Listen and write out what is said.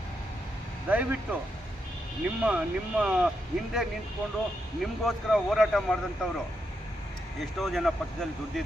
ದಯವಿಟ್ಟು ನಿಮ್ಮ ನಿಮ್ಮ ಹಿಂದೆ ನಿಂತ್ಕೊಂಡು ನಿಮಗೋಸ್ಕರ ಹೋರಾಟ ಮಾಡಿದಂಥವ್ರು ಎಷ್ಟೋ ಜನ ಪಕ್ಷದಲ್ಲಿ ದುಡ್ದಿದ್ದಾರೆ.